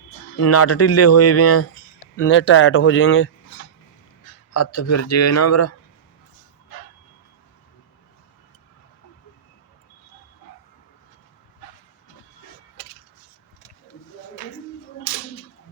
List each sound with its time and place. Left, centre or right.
0.3 s speech: left
4.5 s speech: left